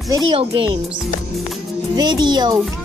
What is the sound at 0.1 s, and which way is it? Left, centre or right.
Speech, centre.